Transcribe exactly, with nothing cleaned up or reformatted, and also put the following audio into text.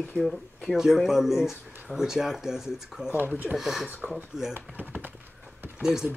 Gyurpa means which act as its cause. Oh, which act as its cause. Yeah. There's a